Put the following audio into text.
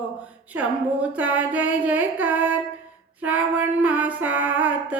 शंभूचा जय जयकार श्रावण मासात.